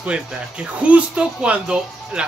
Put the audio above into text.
Cuenta que justo cuando la